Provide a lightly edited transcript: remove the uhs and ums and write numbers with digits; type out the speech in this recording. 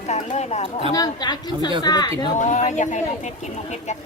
ตาลเลยล่ะบ่ พี่น้องจ๋ากิน เอาไปเจอเขาไปกิน อ๋ออยากให้น้องเพชรกินน้องเพชรจัด